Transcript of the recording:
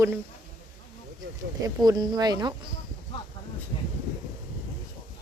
น เทปูนไว้เนาะ